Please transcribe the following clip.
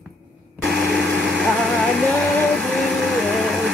I know.